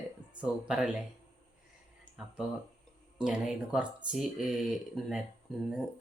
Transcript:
സൂപ്പറല്ലേ? അപ്പോൾ ഞാനതിന് കുറച്ച് ഇന്ന്.